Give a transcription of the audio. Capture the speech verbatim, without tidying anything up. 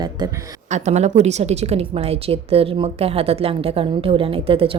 तर आता मला पुरीसाठीची कणिक मळायची आहे, तर मग काय हातातल्या अंगठ्या काढून ठेवल्या नाही तर त्याच्या.